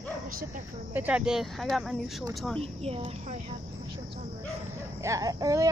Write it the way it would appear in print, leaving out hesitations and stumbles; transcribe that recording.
Just sit there for a minute. Which I did. I got my new shorts on. Yeah, I have my shorts on right now. Yeah, earlier.